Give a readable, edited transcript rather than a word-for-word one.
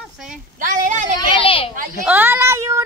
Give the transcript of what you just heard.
No sé. Dale, dale, dale. Hola,